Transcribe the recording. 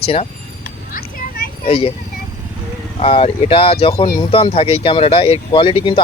না, এই যে। আর এটা যখন নূতন থাকে এই ক্যামেরাটা, এর কোয়ালিটি কিন্তু।